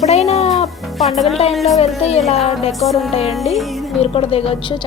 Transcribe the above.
ఎప్పుడైనా పండుగల టైంలో వెళ్తే ఇలా డెకోర్ ఉంటాయండి, మీరు కూడా దిగొచ్చు.